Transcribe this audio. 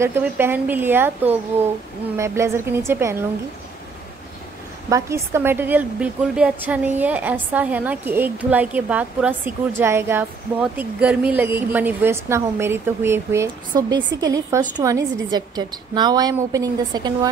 अगर कभी पहन भी लिया तो वो मैं ब्लेजर के नीचे पहन लूँगी। बाकी इसका मटेरियल बिल्कुल भी अच्छा नहीं है। ऐसा है ना कि एक धुलाई के बाद पूरा सिकुड़ जाएगा, बहुत ही गर्मी लगेगी, मनी वेस्ट ना हो मेरी तो हुए हुए। So basically first one is rejected. Now I am opening the second one.